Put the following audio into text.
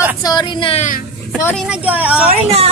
Sorry na. Sorry na, Joy. Oh. Sorry na.